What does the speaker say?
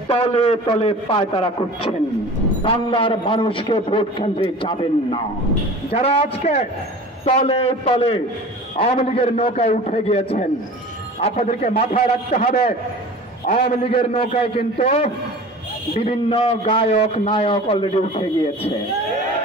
তলে তলে পায়তারা করছেন, বাংলার মানুষকে ভোট কেন্দ্রে যাবেন না। যারা আজকে তলে তলে আওয়ামী লীগের নৌকায় উঠে গিয়েছেন, আপনাদেরকে মাথায় রাখতে হবে, আওয়ামী লীগের নৌকায় কিন্তু বিভিন্ন গায়ক নায়ক অলরেডি উঠে গিয়েছে।